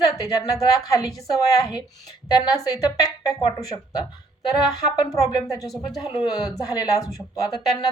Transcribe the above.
जाते. ज्यांना गळा खालीची सवय आहे त्यांना असं इथं पॅक पॅक वाटू शकतं. तर हा पण प्रॉब्लेम त्याच्यासोबत झालेला असू शकतो. आता त्यांना.